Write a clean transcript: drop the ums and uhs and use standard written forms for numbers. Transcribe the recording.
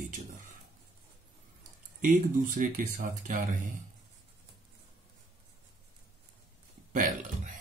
Each other, एक दूसरे के साथ क्या रहें, पैरेलल रहें।